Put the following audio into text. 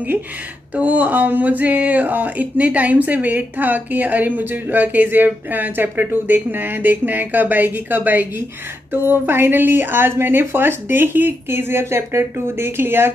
तो मुझे इतने टाइम से वेट था कि अरे मुझे KGF chapter 2 देखना है, देखना है, कब आएगी कब आएगी। तो फाइनली आज मैंने फर्स्ट डे ही KGF chapter 2 देख लिया।